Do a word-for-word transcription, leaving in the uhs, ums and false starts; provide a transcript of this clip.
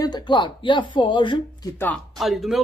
Claro, e a forja, que tá ali do meu